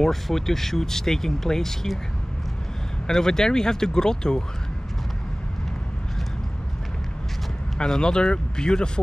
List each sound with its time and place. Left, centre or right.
0.0 s speech: centre
3.1 s speech: centre
7.7 s speech: centre